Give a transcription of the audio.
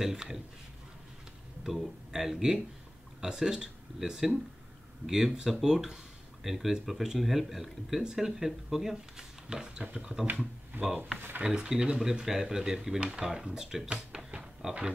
Self help. तो algae, assist, listen, give support, encourage professional help, encourage self help. हो गया, बस chapter खत्म। वाह। एंड इसके लिए ना बड़े प्यारे प्यारे they have given cartoon strips. आपने।